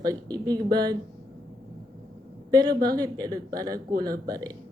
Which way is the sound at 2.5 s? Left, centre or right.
Centre.